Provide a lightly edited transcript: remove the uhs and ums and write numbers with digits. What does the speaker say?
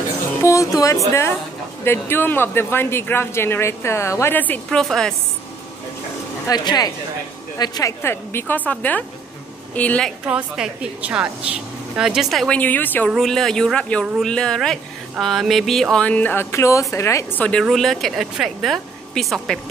Pull towards the dome of the Van de Graaff generator. What does it prove us? Attracted because of the electrostatic charge. Just like when you use your ruler, you rub your ruler, right? Maybe on a cloth, right? So the ruler can attract the piece of paper.